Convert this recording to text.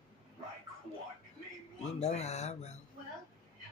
Like what? Name You know how I roll. Well,